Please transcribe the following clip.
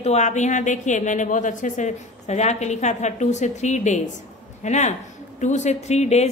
तो आप यहाँ देखिए, मैंने बहुत अच्छे से सजा के लिखा था 2 से 3 डेज, है ना। 2 से 3 डेज।